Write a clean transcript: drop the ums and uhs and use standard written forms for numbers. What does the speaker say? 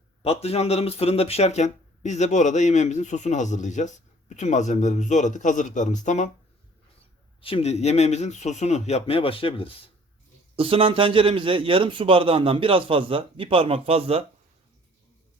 Patlıcanlarımız fırında pişerken biz de bu arada yemeğimizin sosunu hazırlayacağız. Bütün malzemelerimizi doğradık. Hazırlıklarımız tamam. Şimdi yemeğimizin sosunu yapmaya başlayabiliriz. Isınan tenceremize yarım su bardağından biraz fazla, bir parmak fazla.